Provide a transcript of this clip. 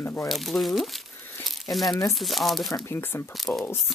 The royal blue. And then this is all different pinks and purples.